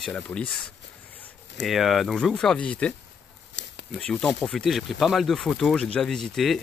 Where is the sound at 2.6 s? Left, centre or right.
Left.